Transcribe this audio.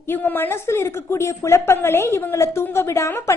இவங்க மனசுல இருக்கக்கூடிய குழப்பங்களே இவங்களை தூங்க விடாம.